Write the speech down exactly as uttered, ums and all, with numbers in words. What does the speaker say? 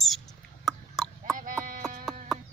Bye bye.